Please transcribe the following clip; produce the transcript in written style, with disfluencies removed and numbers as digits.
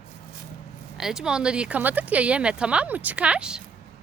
Anneciğim, onları yıkamadık ya, yeme, tamam mı? Çıkar.